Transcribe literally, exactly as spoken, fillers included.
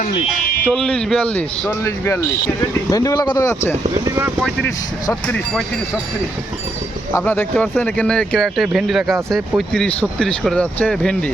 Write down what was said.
চল্লিশ বিয়াল্লিশ। চল্লিশ বিয়াল্লিশ। ভেন্ডিগুলো কত যাচ্ছে? ভেন্ডি পঁয়ত্রিশ ছত্রিশ, পঁয়ত্রিশ ছত্রিশ। আপনারা দেখতে পাচ্ছেন এখানে ক্র্যাটে ভেন্ডি রাখা আছে, পঁয়ত্রিশ ছত্রিশ করে যাচ্ছে ভেন্ডি।